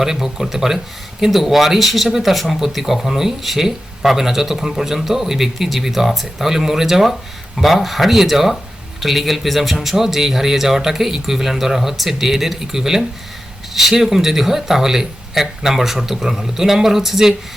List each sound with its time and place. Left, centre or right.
0.0 s speech: centre